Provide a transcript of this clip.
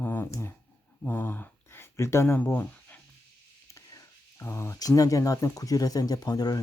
예. 일단은 뭐 지난주에 나왔던 구줄에서 이제 번호를.